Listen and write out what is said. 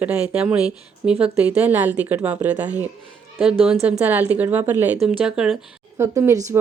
आहे, त्यामुळे मी फक्त इथं लाल तिखट वापरत आहे. तर 2 चमचा लाल तिखट वापरलं आहे. तुमच्याकडं फक्त मिरची.